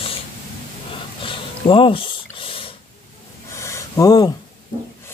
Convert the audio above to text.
Wow. Oh.